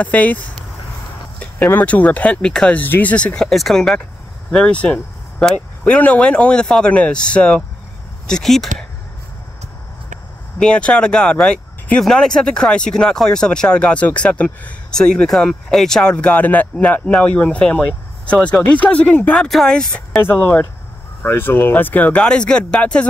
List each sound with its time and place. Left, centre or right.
0.0 s speech: centre
1.4 s speech: centre
2.8 s speech: left
3.4 s speech: centre
10.6 s speech: centre
20.2 s speech: left